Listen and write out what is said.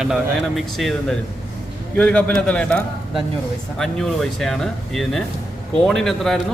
കണ്ടോ, അങ്ങനെ മിക്സ് ചെയ്ത് തരും. ഈ ഒരു കപ്പിന് എത്ര ചേട്ടാ? ഇത് 500 പൈസ. 500 പൈസയാണ് ഇതിന്. കോണിന് എത്ര ആയിരുന്നു?